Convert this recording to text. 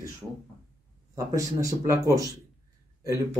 Σου θα πέσει να σε πλακώσει. Λοιπόν,